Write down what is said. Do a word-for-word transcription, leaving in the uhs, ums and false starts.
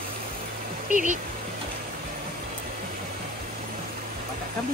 Piwi.